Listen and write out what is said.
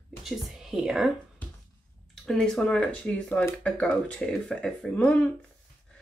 which is here. And this one I actually use like a go-to for every month.